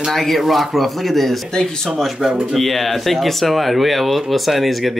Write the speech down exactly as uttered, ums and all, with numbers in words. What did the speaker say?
And I get Rockruff. Look at this. Thank you so much, Brad. We'll yeah, thank you so much. Well, yeah, we'll, we'll sign these, get these.